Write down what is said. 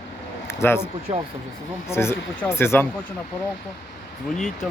Сезон почався вже, сезон паровки почався. Хто хоче на паровку, дзвоніть.